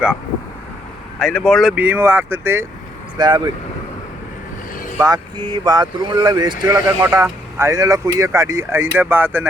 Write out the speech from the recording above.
അതിന്റെ മുകളിൽ beam വാർത്തിട്ട് slab. ബാക്കി ബാത്റൂമിലുള്ള വേസ്റ്റുകളൊക്കെ എങ്ങോട്ടാ? അതിനുള്ള കുയ്യൊക്കെ അടി അതിന്റെ ഭാഗത്ത് തന്നെ.